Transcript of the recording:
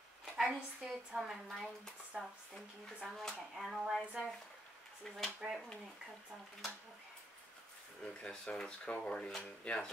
I just do it till my mind stops thinking because I'm like an analyzer. So it's like right when it cuts off, I'm like, okay. Okay, so it's cohorting. Yeah, so.